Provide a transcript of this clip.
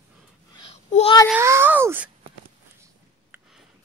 What else?